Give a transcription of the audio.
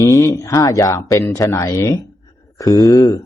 นี้ห้าอย่างเป็นไฉน คือ